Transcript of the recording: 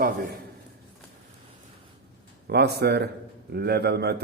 Laser, level meter.